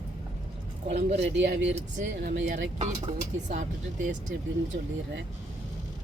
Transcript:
குழம்பு ரெடியாகிருச்சு. நம்ம இறக்கி இப்போ ஊற்றி சாப்பிட்டுட்டு டேஸ்ட் எப்படின்னு சொல்லிடுறேன்.